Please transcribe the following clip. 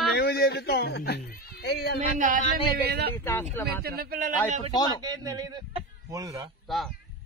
మేము చేపిస్తాం. మేము కాదులే, మేమేదో చిన్నపిల్లలు కాబట్టి మాకేం తెలీదు. ఫోన్ రా.